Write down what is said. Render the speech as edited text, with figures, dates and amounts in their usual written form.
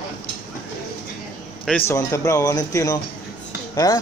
Hai visto quanto è bravo Valentino? Eh?